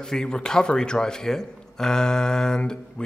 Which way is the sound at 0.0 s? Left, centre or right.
Centre.